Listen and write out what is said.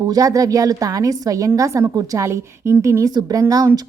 పూజా ద్రవ్యాలు తానే స్వయంగా సమకూర్చాలి. ఇంటిని శుభ్రంగా ఉంచుకోవాలి.